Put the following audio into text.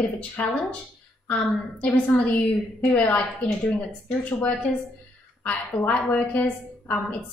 Bit of a challenge. Even some of you who are like, you know, doing like spiritual workers, light workers, it's